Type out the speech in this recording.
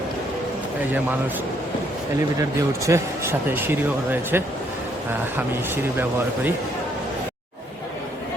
এই যে মানুষ এলিভেটর দিয়ে উঠছে, সাথে সিঁড়িও রয়েছে। আমি সিঁড়ি ব্যবহার করি।